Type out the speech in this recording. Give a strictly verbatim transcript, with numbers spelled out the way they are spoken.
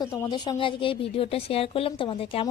তো তোমাদের সঙ্গে আজকে এই ভিডিওটা শেয়ার করলাম, তোমাদের কেমন।